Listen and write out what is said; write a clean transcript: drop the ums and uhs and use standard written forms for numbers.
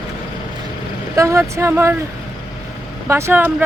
তো হচ্ছে আমার বাসা, আমরা।